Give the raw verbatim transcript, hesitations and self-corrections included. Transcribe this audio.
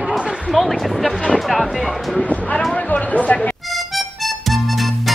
They're so small, like the steps are like that big. I don't want to go to the second.